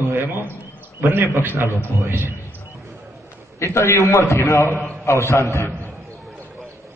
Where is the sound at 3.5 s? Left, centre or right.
Left.